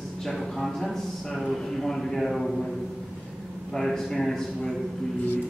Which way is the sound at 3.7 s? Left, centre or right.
Centre.